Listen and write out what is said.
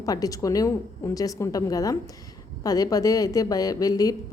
పట్టించుకొని ఉంచేసుకుంటాం కదా. పదే పదే అయితే వెళ్ళి.